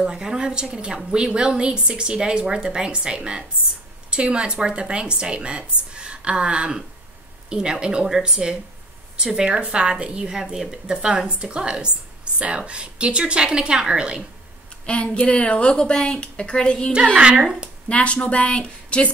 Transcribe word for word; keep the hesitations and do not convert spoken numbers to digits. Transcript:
Like, I don't have a checking account. We will need sixty days worth of bank statements, two months worth of bank statements, um, you know, in order to, to verify that you have the, the funds to close. So get your checking account early. And get it at a local bank, a credit union. Doesn't matter. National bank. Just